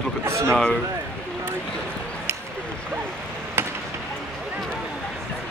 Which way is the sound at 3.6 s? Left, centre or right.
Right.